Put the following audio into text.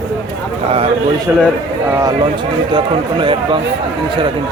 আর বরিশালের লঞ্চ কিন্তু এখন কোনো অ্যাডভান্স বুকিং ছাড়া কিন্তু।